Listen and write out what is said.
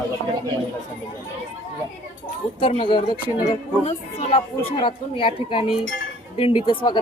उत्तर नगर, दक्षिण नगर, पूर्ण सोलापूर शहरातून या ठिकाणी दिंडीचं स्वागत.